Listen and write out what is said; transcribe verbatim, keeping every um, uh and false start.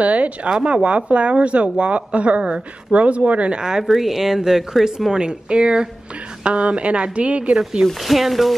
Much all my wallflowers are, wall or rose water and ivory and the crisp morning air. Um, and I did get a few candles.